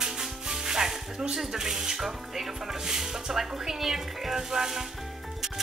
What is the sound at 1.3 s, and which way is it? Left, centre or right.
Speech, centre.